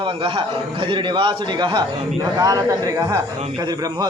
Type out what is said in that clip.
కదిరి నివాసుడిగా లోకాల తండ్రిగా కదిరి బ్రహ్మో.